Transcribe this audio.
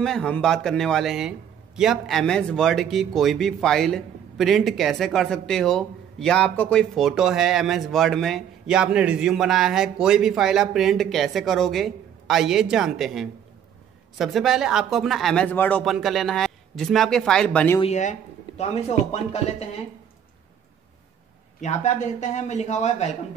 में हम बात करने वाले हैं कि आप MS Word की कोई भी फाइल प्रिंट कैसे कर सकते हो, या आपका कोई फ़ोटो है MS Word में, या आपने रिज्यूम बनाया है, कोई भी फाइल आप प्रिंट कैसे करोगे, आइए जानते हैं। सबसे पहले आपको अपना MS Word open कर लेना है जिसमें आपकी फ़ाइल बनी हुई है। तो हम इसे ओपन कर लेते हैं। यहाँ पे आप देखते हैं हमें लिखा हुआ है welcome.